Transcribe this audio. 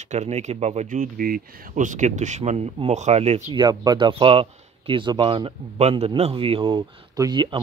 करने के बावजूद भी उसके दुश्मन, मुखालिफ या बदफ़ा की ज़ुबान बंद न हुई हो तो ये।